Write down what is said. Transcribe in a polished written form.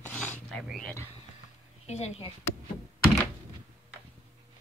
I read it. He's in here.